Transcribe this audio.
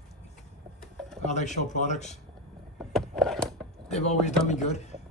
I like Shell products. They've always done me good.